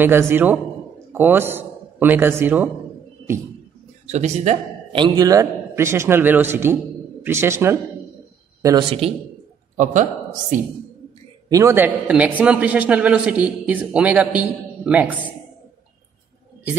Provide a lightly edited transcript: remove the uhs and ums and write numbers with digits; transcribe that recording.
Omega 0 cos omega 0 t. So this is the angular precessional velocity of a ship. We know that the maximum precessional velocity is omega p max is